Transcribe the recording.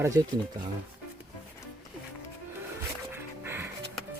제끼니까.